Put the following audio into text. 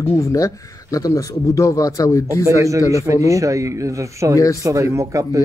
Główne, natomiast obudowa, cały design telefonu dzisiaj, wczoraj mock-upy.